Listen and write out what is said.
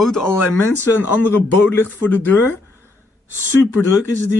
Allerlei mensen, een andere boot ligt voor de deur. Super druk is het hier.